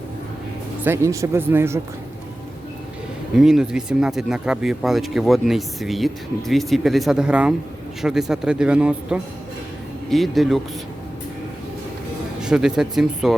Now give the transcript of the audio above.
Все інше без знижок. Мінус 18 на крабові палички "Водний світ" 250 грам 63,90 і делюкс 67,40.